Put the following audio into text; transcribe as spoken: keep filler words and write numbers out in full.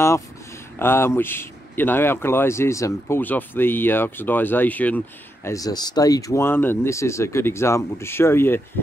Half, um, which, you know, alkalizes and pulls off the uh, oxidization as a stage one, and this is a good example to show you.